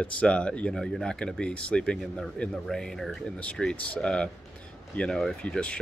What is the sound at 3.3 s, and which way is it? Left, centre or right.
Speech, centre.